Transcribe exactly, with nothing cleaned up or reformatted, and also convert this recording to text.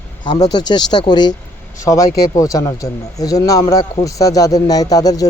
আমরা তো চেষ্টা করি সবাইকে পৌঁছানোর জন্য, এজন্য আমরা খুচরা যাদের নেয় তাদের জন্য।